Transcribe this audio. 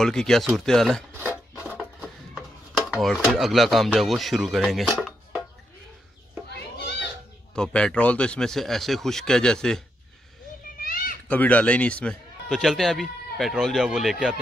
की क्या सूरत हाल है, और फिर अगला काम जो है वो शुरू करेंगे। तो पेट्रोल तो इसमें से ऐसे खुश्क है जैसे कभी डाला ही नहीं इसमें। तो चलते हैं अभी पेट्रोल जो है वो लेके आते हैं।